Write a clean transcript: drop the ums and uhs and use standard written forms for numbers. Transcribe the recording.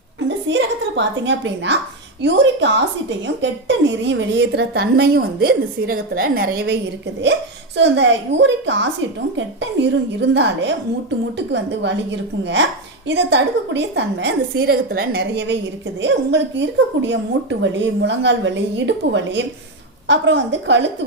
இந்த சீரகத்தில் பார்த்தீங்க அப்படின்னா யூரிக் ஆசிட்டையும் கெட்ட நீரையும் வெளியேற்றுற தன்மையும் வந்து இந்த சீரகத்தில் நிறையவே இருக்குது. ஸோ இந்த யூரிக் ஆசிட்டும் கெட்ட நீரும் இருந்தாலே மூட்டு மூட்டுக்கு வந்து வலி இருக்குங்க. இதை தடுக்கக்கூடிய தன்மை இந்த சீரகத்தில் நிறையவே இருக்குது. உங்களுக்கு இருக்கக்கூடிய மூட்டு வலி, முழங்கால் வலி, இடுப்பு வலி, அப்புறம் வந்து கழுத்து